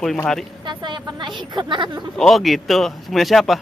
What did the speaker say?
Hari. Kan saya pernah ikut nanam. Oh gitu. Semuanya siapa?